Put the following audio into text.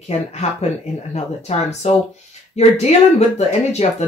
Can happen in another time. So you're dealing with the energy of the